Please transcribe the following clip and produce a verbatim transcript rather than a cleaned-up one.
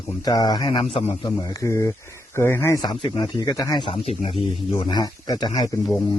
ผมจะให้น้ำสม่ำเสมอคือ เคยให้ สามสิบ นาทีก็จะให้ สามสิบ นาทีอยู่นะฮะ ก็จะให้เป็นวง